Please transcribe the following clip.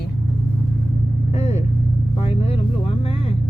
เออ ปล่อยมือหลวมๆมา